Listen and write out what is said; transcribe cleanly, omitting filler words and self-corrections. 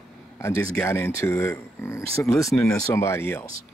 I just got into it listening to somebody else.